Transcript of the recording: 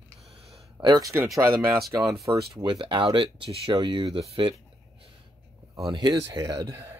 Eric's going to try the mask on first without it to show you the fit on his head.